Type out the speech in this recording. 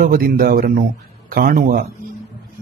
ಗೌರವದಿಂದ ಅವರನ್ನು ಕಾಣುವ.